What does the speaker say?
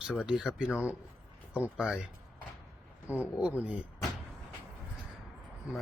สวัสดีครับพี่น้องป้องปาย โอ้ มื้อนี้ ม